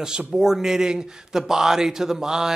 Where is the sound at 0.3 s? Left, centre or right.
Centre.